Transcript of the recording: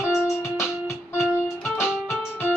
(no speech)